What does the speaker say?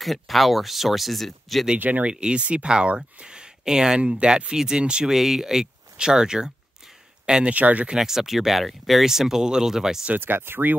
power sources. They generate AC power, and that feeds into a charger, and the charger connects up to your battery. Very simple little device. So it's got three